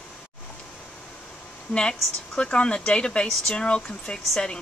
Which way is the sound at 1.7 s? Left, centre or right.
Centre.